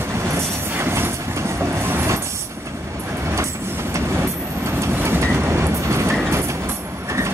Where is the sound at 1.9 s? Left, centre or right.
Right.